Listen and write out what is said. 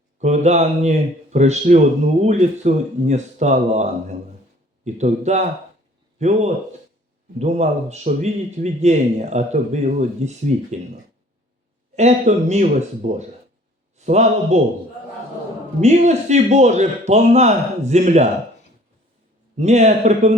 Когда они прошли одну улицу, не стало ангела. И тогда Петр думал, что видит видение, а то было действительно. Это милость Божия. Слава Богу! Милости Божией полна земля. Мне припоминается.